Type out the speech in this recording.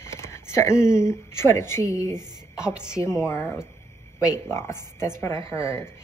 Certain shredded cheese helps you more with weight loss. That's what I heard.